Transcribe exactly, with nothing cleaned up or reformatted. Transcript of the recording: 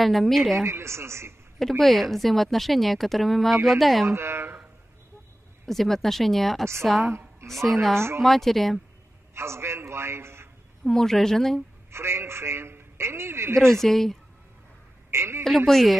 Реальном мире любые взаимоотношения, которыми мы обладаем, взаимоотношения отца, сына, матери, мужа и жены, друзей, любые.